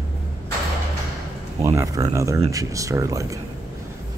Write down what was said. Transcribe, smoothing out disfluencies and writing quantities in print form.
One after another, and she just started like